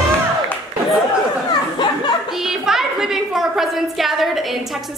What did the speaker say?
The five living former presidents gathered in Texas.